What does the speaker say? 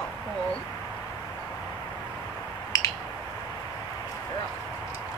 Hold. Girl.